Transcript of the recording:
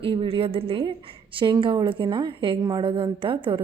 ಈ ವಿಡಿಯೋದಲ್ಲಿ ಶೇಂಗಾ ಹೋಳಿಗೆನ ಹೇಗೆ ಮಾಡೋದು ಅಂತ.